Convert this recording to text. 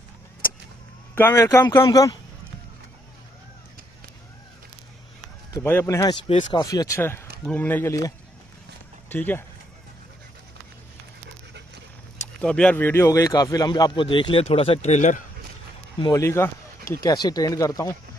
कम यार, कम कम कम। तो भाई अपने यहाँ स्पेस काफ़ी अच्छा है घूमने के लिए, ठीक है। तो अब यार वीडियो हो गई काफ़ी लंबी, आपको देख लिया थोड़ा सा ट्रेलर मौली का कि कैसे ट्रेन करता हूँ।